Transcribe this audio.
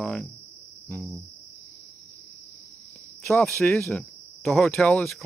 It's off season. The hotel is